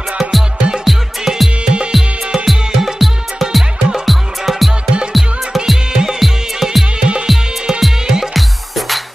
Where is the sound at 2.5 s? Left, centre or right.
Centre.